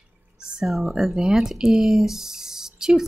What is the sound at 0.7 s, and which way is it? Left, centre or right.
Speech, centre.